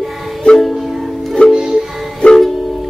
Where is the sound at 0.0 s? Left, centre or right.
Centre.